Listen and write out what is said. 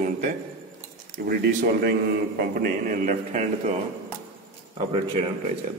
ఉంటే ఇప్పుడు డీసోల్డరింగ్ పంప్ని నేను లెఫ్ట్ హ్యాండ్తో ఆపరేట్ చేయడానికి ట్రై చేద్దాం.